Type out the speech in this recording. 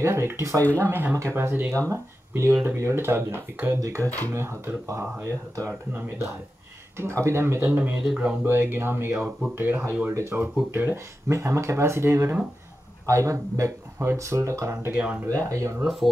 එක රෙක්ටිෆයි වෙලා මේ හැම කැපැසිටර් එකක්ම පිළිවෙලට පිළිවෙලට චාර්ජ් වෙනවා. 1 2 3 4 5 6 7 8 9 10. ඉතින් අපි දැන් මෙතනට මේ විදිහට ග්‍රවුන්ඩ් වයර් එක ගෙනාම මේකේ අවුට්පුට් එකට හයි වෝල්ටේජ් අවුට්පුට් එකට මේ හැම කැපැසිටර් එකකටම ආයිමත් බැක්වර්ඩ්ස් වලට කරන්ට් එක යවන්න බෑ. ආයි යවන්න.